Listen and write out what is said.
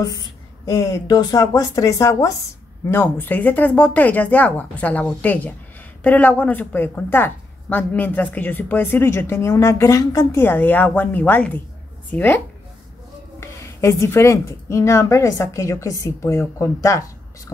Dos aguas, tres aguas. No, usted dice tres botellas de agua, o sea, la botella. Pero el agua no se puede contar. Mientras que yo sí puedo decir: "Uy, yo tenía una gran cantidad de agua en mi balde". ¿Sí ven? Es diferente. Y number es aquello que sí puedo contar. Pues.